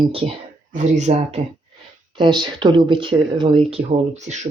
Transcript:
Зрізати. Теж хто любить великі голубці, щоб